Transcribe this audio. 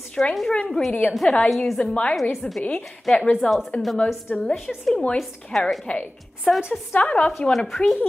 Stranger ingredient that I use in my recipe that results in the most deliciously moist carrot cake. So to start off, you want to preheat